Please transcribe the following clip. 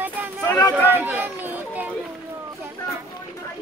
Sono.